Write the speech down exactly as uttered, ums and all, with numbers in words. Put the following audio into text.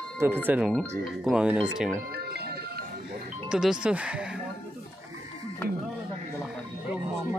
Professor हूँ Kumaon university में। तो दोस्तों।